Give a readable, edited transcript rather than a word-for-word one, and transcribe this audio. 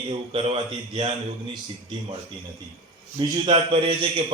એવું કરવાથી ધ્યાન યોગની સિદ્ધિ મળતી નથી. બીજું તાત્પર્ય છે કે.